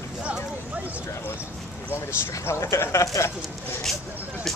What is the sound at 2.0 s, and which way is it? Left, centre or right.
Speech, left.